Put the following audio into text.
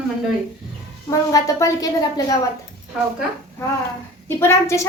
मंडळी. मग आता पालखी येणार आपल्या गावात. हो का? हा, ती पण आमच्या.